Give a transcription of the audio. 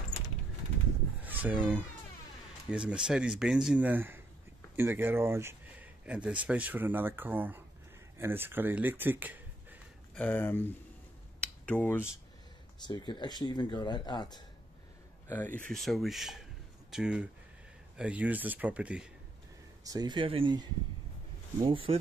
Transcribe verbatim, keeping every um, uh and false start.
So here's a Mercedes-Benz in the in the garage, and there's space for another car, and it's got electric um, doors, so you can actually even go right out uh, if you so wish to uh, use this property. So if you have any more further